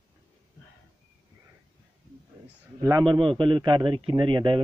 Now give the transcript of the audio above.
लामरमा कहिले काट्दाखेरि किन्दाखेरि यहाँ।